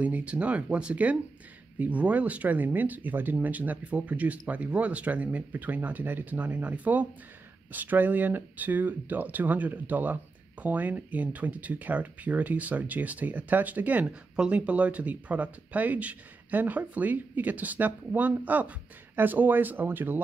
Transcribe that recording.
Need to know. Once again, the Royal Australian Mint, if I didn't mention that before, produced by the Royal Australian Mint between 1980 to 1994. Australian $200 coin in 22 karat purity, so GST attached. Again, put a link below to the product page, and hopefully you get to snap one up. As always, I want you to